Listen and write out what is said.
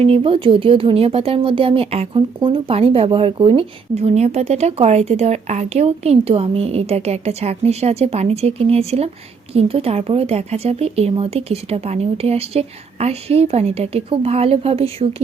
নিব। যদিও ধনিয়া পাতার মধ্যে আমি এখন কোনো পানি ব্যবহার করিনি। ধনিয়া পাতাটা কড়াইতে দেওয়ার আগেও কিন্তু আমি এটাকে একটা ছাঁকনির সাহায্যে পানি ছেঁকে নিয়েছিলাম, কিন্তু তারপরেও দেখা যাবে এর মধ্যে কিছুটা পানি উঠে আসছে। আর সেই পানিটাকে খুব ভালোভাবে শুকিয়ে